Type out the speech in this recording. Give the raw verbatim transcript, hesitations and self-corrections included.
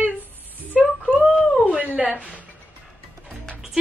So cool.